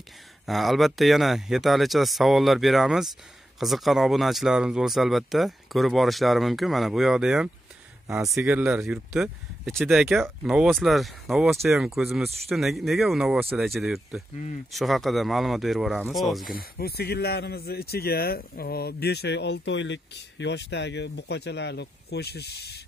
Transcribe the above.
Albatta yana yetarlicha savollar beramiz. Qiziqqan obunachilarimiz bo'lsa, albatta ko'rib borishlari mumkin. Mana bu yoqda ham sigirlar yuribdi. Ichida aka novvoslar, novvoscha ham ko'zimiz tushdi. Nega u novvoschalar ichida yuribdi? Shu haqida ma'lumot berib yuboramiz ozgina. Bu sigirlarimizni ichiga 5 oy, 6 oylik yoshdagi buqachalarni qo'shish.